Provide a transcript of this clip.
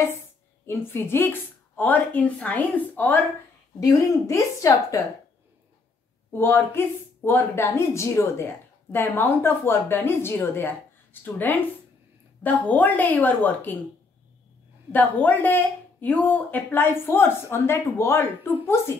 In physics or in science or during this chapter, work done is zero there. The amount of work done is zero there. Students, the whole day you are working. The whole day you apply force on that wall to push it.